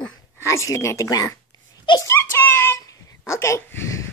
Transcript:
I was looking at the ground. It's your turn. Okay.